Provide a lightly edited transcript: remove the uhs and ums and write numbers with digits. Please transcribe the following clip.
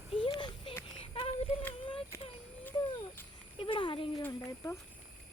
അയ്യോ, അവര് നമ്മളെ കണ്ടു. ഇവിടെ ആരെങ്കിലും ഉണ്ടോ ഇപ്പോൾ?